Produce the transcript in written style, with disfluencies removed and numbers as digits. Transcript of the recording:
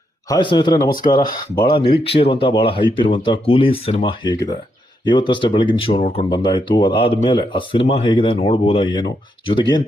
Hi ಸ್ನೇಹಿತರೆ, ನಮಸ್ಕಾರ. ಬಹಳ ನಿರೀಕ್ಷೆ ಇರುವಂಥ, ಬಹಳ ಹೈಪ್ ಇರುವಂಥ ಕೂಲಿ ಸಿನಿಮಾ ಹೇಗಿದೆ? ಇವತ್ತಷ್ಟೇ ಬೆಳಗಿನ ಶೋ ನೋಡ್ಕೊಂಡು ಬಂದಾಯಿತು. ಅದಾದ್ಮೇಲೆ ಆ ಸಿನಿಮಾ ಹೇಗಿದೆ, ನೋಡ್ಬೋದಾ ಏನು, ಜೊತೆಗೇನು?